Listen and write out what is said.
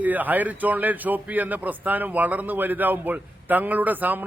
Highrich online Shopee എന്ന പ്രസ്ഥാനം വളർന്നു വലുതാവുമ്പോൾ തങ്ങളുടെ